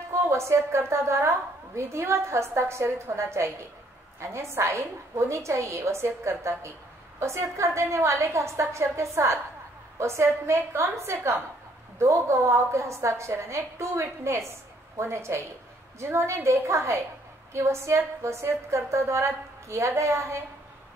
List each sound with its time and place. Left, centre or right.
0.1 s a woman's voice: right